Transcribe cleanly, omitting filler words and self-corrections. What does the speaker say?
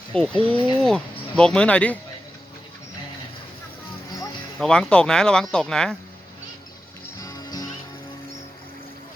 โอ้โห โบกมือหน่อยดิ ระวังตกนะ ระวังตกนะ